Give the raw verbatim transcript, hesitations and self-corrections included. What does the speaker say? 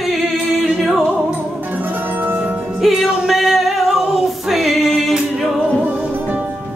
Filho e o meu filho.